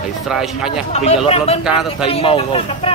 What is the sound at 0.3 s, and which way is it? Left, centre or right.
Speech, centre.